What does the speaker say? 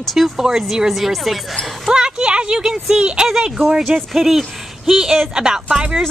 24006. Blackie, as you can see, is a gorgeous pittie. He is about 5 years